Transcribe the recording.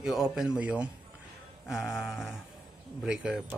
I-open mo yung breaker.